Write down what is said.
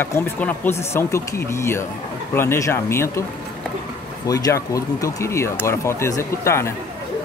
A Kombi ficou na posição que eu queria. O planejamento foi de acordo com o que eu queria. Agora falta executar, né?